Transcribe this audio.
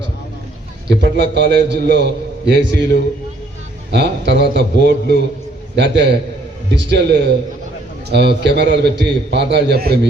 ఇప్పట్లో కాలేజీల్లో ఏసీలు, తర్వాత బోర్డులు, లేకపోతే డిజిటల్ కెమెరాలు పెట్టి పాఠాలు చెప్పడం.